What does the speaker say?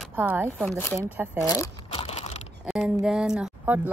Pie from the same cafe, and then a hot.